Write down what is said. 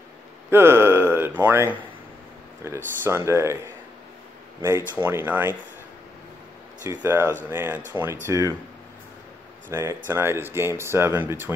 Good morning. It is Sunday, May 29th, 2022. Tonight is Game 7 between